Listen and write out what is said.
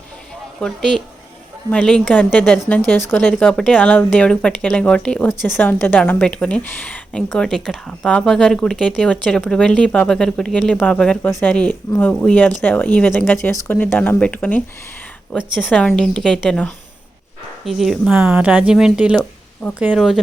కొట్టి మళ్ళీ ఇంకా అంతే దర్శనం చేసుకోలేదు కాబట్టి అలా దేవుడికి పట్టుకెళ్ళాం కాబట్టి వచ్చేసాం అంతే దండం పెట్టుకుని. ఇంకోటి ఇక్కడ బాబాగారి గుడికి అయితే వచ్చేటప్పుడు వెళ్ళి బాబాగారి గుడికి వెళ్ళి బాబాగారికి ఒకసారి ఉయ్యాల సేవ ఈ విధంగా చేసుకొని దండం పెట్టుకుని వచ్చేసామండి ఇంటికైతేను. ఇది మా రాజమండ్రిలో ఒకే రోజు.